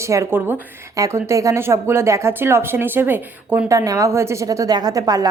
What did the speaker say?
Share করব। এখন তো এখানে সবগুলো দেখাচ্ছিল অপশান হিসেবে, কোনটা নেওয়া হয়েছে সেটা তো দেখাতে পারলাম।